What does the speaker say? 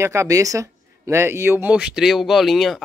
Cabeça, né? E eu mostrei o Golinha.